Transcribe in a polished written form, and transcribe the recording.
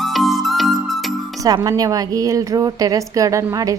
ಸಾಮಾನ್ಯವಾಗಿ ಎಲ್ಲರೂ terrace garden ಮಾಡಿ.